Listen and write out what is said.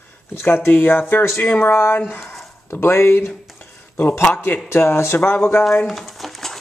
It's got the ferrocerium rod, the blade, little pocket survival guide.